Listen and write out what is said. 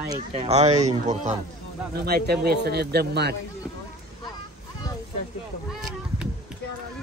Aia e important. Nu mai trebuie să ne dăm mari.